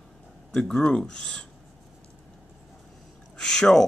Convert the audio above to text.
The grooves show.